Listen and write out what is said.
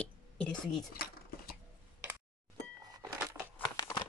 入れすぎず。